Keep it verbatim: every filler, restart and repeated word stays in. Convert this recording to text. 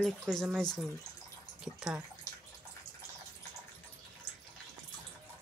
Olha que coisa mais linda que tá.